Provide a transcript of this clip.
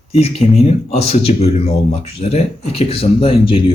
dil kemiğinin asıcı bölümü olmak üzere iki kısımda inceliyoruz.